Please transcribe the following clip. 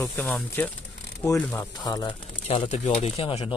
Korobka manimcha qo'yilmabdi hali. Kaliti bu yoqda ekan, mana shunda.